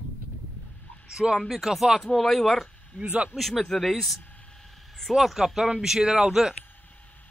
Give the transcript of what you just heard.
Şu an bir kafa atma olayı var. 160 metredeyiz. Suat kaptanın bir şeyler aldı.